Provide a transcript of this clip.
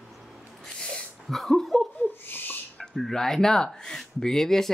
Raina, behave yourself.